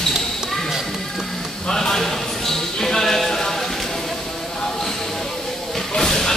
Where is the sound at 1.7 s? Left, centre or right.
Centre.